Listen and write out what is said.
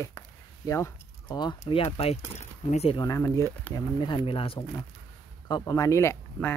เดี๋ยวขออนุญาตไปไม่เสร็จก่อนนะมันเยอะเดี๋ยวมันไม่ทันเวลาส่งเนาะ ก็ประมาณนี้แหละมา